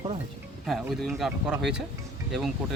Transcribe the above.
করা হয়েছে? হ্যাঁ, ওই দুজনকে আটক করা হয়েছে এবং কোর্টে।